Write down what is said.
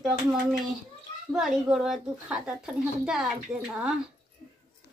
तो मम्मी बड़ी गोड़वा दुखाता, तनी हम दाब देना।